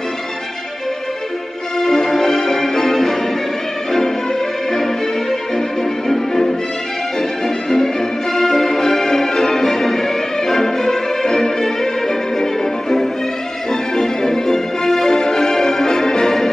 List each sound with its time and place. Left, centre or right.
1.8 s music: centre
4.7 s music: centre
13.7 s music: centre